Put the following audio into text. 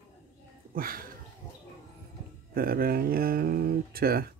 Wah, barangnya udah.